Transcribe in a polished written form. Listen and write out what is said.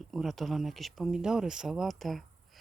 Uratowane jakieś pomidory, sałata.